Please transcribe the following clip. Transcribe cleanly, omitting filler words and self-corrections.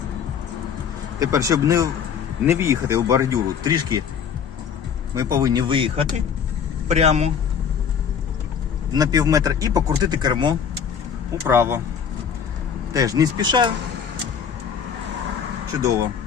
Тепер, щоб не в'їхати у бордюру, трішки ми повинні виїхати прямо на пів метра і покрутити кермо управо. Теж не спеша. Чудово.